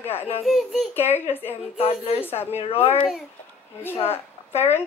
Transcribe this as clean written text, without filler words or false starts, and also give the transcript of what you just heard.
Nag-care siya sa iyang toddler sa mirror. Siya, parent.